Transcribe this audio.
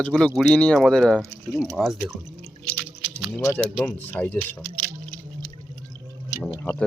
মাছগুলো গুঁড়িয়ে নিয়ে আমাদের শুধু মাছ দেখুন, চিংড়ি মাছ একদম সাইজের সব, মানে হাতে।